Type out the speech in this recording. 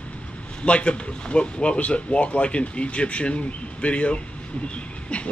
Like the, what was it, Walk Like an Egyptian video?